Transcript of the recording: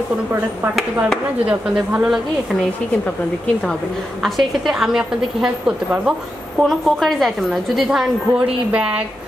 কোনো প্রোডাক্ট পাঠাতে পারবো না। যদি আপনাদের ভালো লাগে এখানে এসেই কিন্তু আপনাদের কিনতে হবে। আর সেই ক্ষেত্রে আমি আপনাদেরকে হেল্প করতে পারবো। কোনো কোকারিজ আইটেম না, যদি ধরেন ঘড়ি, ব্যাগ,